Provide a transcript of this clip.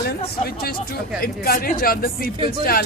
Which is to encourage other people's talent.